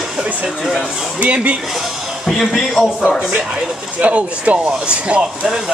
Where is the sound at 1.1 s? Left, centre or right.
Right.